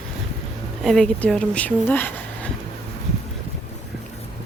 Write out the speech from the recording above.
Eve gidiyorum şimdi.